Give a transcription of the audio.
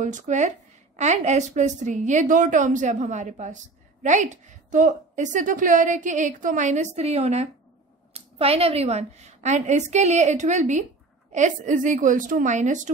Square and s plus 3, ये दो terms है अब हमारे पास, राइट। तो इससे तो क्लियर है कि एक तो -3 होना है, fine everyone. And इसके लिए it will be s is equals to -2।